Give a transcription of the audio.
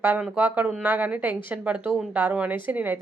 అనుకో అక్కడ ఉన్నా కానీ టెన్షన్ పడుతూ ఉంటారు అనేసి నేనైతే.